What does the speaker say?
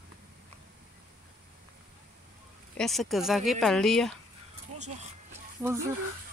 Est-ce que j'arrive à lire? Bonjour. Bonjour.